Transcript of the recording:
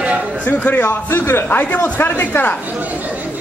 すぐ来るよ。すぐ来る。相手も疲れてっから。